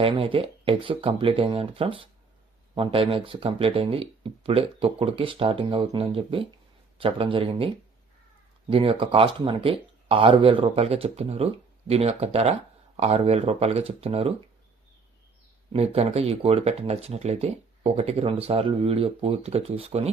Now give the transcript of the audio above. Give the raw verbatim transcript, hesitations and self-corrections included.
Time అయితే eggs complete అయిందంట friends. One time eggs complete అయింది. ఇప్పుడే తొక్కుడికి స్టార్టింగ్ అవుతుందని చెప్పి చెప్పడం జరిగింది. దీని యొక్క కాస్ట్ మనకి ఆరు వేల రూపాయలుగా చెప్తున్నారు. దీని యొక్క ధర ఆరు వేల రూపాయలుగా చెప్తున్నారు. మీకు కనుక ఈ కోడి పెట్ట నచ్చినట్లయితే ఒకటికి రెండు సార్లు వీడియో పూర్తిగా చూసుకొని.